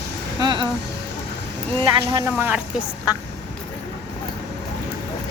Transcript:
Inaanuhan ng mga artista.